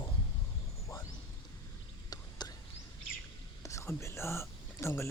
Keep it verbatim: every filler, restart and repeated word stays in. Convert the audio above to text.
One, two, three. Sa kabila, tanggal.